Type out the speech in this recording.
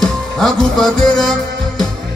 Άκου πατέρα.